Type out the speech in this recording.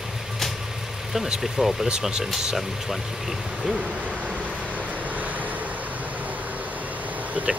I've done this before, but this one's in 720p. Ooh. The